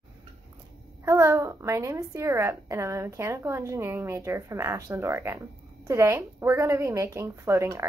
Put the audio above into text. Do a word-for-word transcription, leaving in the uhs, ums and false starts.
Hello, my name is Sierra Rupp, and I'm a mechanical engineering major from Ashland, Oregon. Today, we're going to be making floating art.